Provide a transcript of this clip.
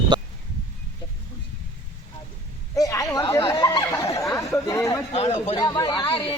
એ આય.